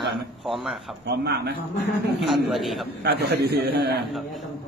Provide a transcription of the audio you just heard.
ไหม พร้อมมากครับ พร้อมมากนะ ค่าตัวดีครับ ค่าตัวดี ครับ